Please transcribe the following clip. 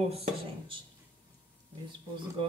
Gente. Meu esposo gosta.